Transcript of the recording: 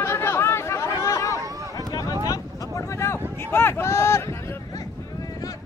Support में जाओ keeper.